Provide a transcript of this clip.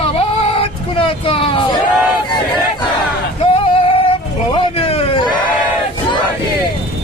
आवाज कुणाचा? जय भवानी.